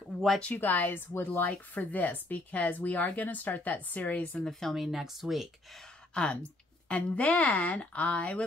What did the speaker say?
What you guys would like for this, because we are going to start that series in the filming next week. And then I would